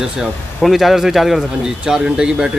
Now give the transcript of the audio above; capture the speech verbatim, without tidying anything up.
जैसे आप फ़ोन के चार्जर से भी चार्ज कर सकते हैं। हाँ जी, चार घंटे की बैटरी।